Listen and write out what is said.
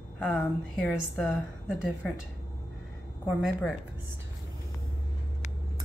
Here's the different gourmet breakfast.